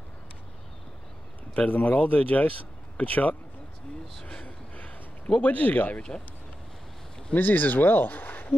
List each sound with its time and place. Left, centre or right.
1.5 s speech: left
4.2 s speech: left
4.5 s a sound: left
7.3 s speech: left